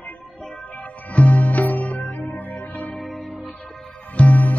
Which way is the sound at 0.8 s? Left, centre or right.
Left.